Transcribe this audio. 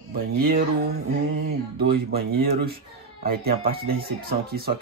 Banheiro, um, dois banheiros. Aí tem a parte da recepção aqui, só que